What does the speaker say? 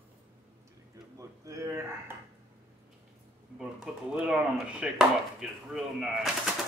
Get a good look there. I'm going to put the lid on. I'm going to shake them up to get it real nice.